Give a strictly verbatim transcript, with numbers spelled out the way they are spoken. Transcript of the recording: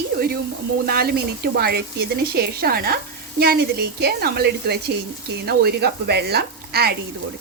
ഒരു മൂന്നാല് മിനിറ്റ് വഴറ്റിയതിന് ശേഷമാണ് ഞാനിതിലേക്ക് നമ്മൾ എടുത്തു വെച്ചിരിക്കുന്ന ഒരു കപ്പ് വെള്ളം ആഡ് ചെയ്ത് കൊടുക്കുന്നത്.